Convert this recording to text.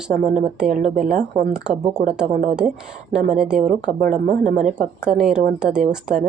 ಸಾಮಾನು ಮತ್ತು ಎಳ್ಳು ಬೆಲ್ಲ, ಒಂದು ಕಬ್ಬು ಕೂಡ ತಗೊಂಡೋದೆ. ನಮ್ಮ ಮನೆ ದೇವರು ಕಬ್ಬಾಳಮ್ಮ, ನಮ್ಮ ಮನೆ ಪಕ್ಕನೇ ಇರುವಂಥ ದೇವಸ್ಥಾನ.